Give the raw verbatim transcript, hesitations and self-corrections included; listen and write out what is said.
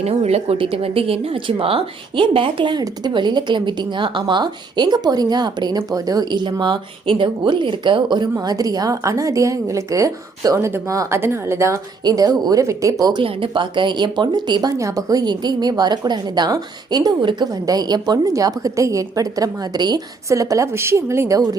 உள்ள கூட்டிட்டு வந்து, என்ன ஆச்சுமா, ஏன் பேக்லாம் எடுத்துட்டு வெளியில கிளம்பிட்டீங்க, ஆமா எங்க போறீங்க அப்படின்னு போதும், இல்லம்மா இந்த ஊர்ல இருக்க ஒரு மாதிரியா அனாதையா எங்களுக்கு தோணுதுமா, அதனாலதான் இந்த ஊரை விட்டே போகலான்னு பார்க்க, என் பொண்ணு தீபா ஞாபகம் எங்கேயுமே வரக்கூடாதுன்னு தான் இந்த ஊருக்கு வந்தேன். என் பொண்ணு ஞாபகத்தை ஏற்படுத்துற மாதிரி சில பல விஷயங்கள் இந்த ஊர்ல.